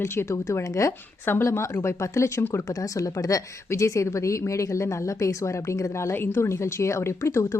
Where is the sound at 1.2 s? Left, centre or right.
Left.